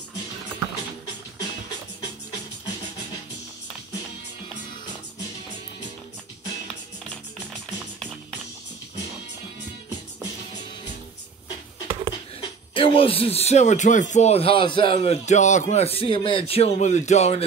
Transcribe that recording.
It was December 24th, house out of the dark, when I see a man chilling with a dog in the